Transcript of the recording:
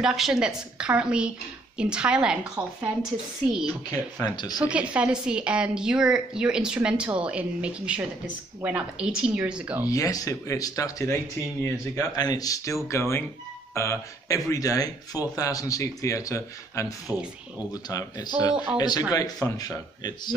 Production that's currently in Thailand called FantaSea. Phuket Fantasy. Phuket Fantasy, and you're instrumental in making sure that this went up 18 years ago. Yes, it started 18 years ago, and it's still going every day, 4,000 seat theatre and full all the time. It's a great fun show. It's